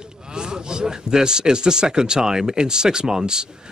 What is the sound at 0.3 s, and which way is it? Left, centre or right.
A man's voice, right.